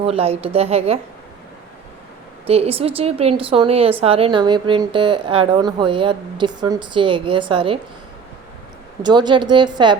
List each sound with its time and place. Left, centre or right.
0.0 s a woman's voice: right
2.5 s a woman's voice: right
9.0 s a woman's voice: centre